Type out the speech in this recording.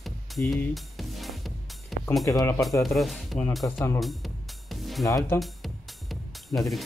Y cómo quedó la parte de atrás. Bueno, acá están la alta, la dirección.